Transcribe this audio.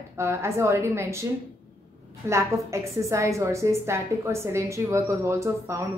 As I already mentioned, lack of exercise or say static or sedentary work was also found.